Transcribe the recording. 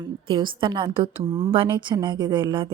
ದೇವಸ್ಥಾನ ಅಂತೂ ತುಂಬಾ ಚೆನ್ನಾಗಿದೆ ಎಲ್ಲ.